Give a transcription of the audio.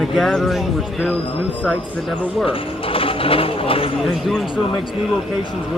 A gathering which builds new sites that never were. And in doing so makes new locations where